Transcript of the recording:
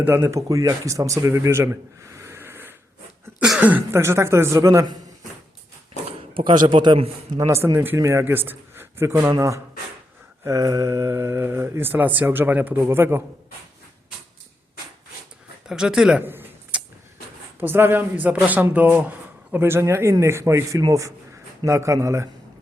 Dany pokój, jaki tam sobie wybierzemy. Także tak to jest zrobione. Pokażę potem na następnym filmie, jak jest wykonana instalacja ogrzewania podłogowego. Także tyle. Pozdrawiam i zapraszam do obejrzenia innych moich filmów na kanale.